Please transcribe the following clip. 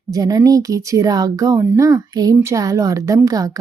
జననికి చిరాగ్గా ఉన్నా ఏం చేయాలో అర్థం కాక.